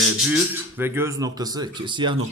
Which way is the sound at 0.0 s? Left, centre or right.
Centre.